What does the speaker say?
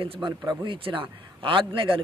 ప్రభు ఇచ్చిన ఆజ్ఞ కనుక.